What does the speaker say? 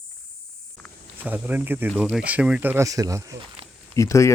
साधारण किती 200 मीटर असेल हा. इथं.